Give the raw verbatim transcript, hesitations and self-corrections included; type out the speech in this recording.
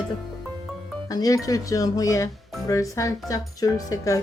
한 일주일쯤 후에 물을 살짝 줄 생각.